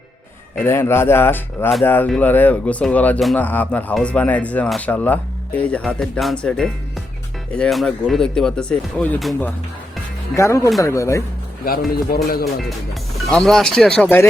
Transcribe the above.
এই দেখেন রাজা হাঁস, রাজা হাঁসগুলোরে গোসল করার জন্য আপনার হাউস বানিয়ে দিছে মাশাআল্লাহ। এই যে হাতের ডান সাইডে এই জায়গায় আমরা গরু দেখতে পাচ্ছি। ওই যে দুম্বা। গারল কোনটা রে ভাই? গারল এই যে বড় লেজল আছে। আমরা আসছি আর সব বাইরে।